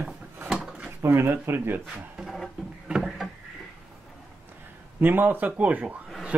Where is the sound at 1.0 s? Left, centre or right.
Right.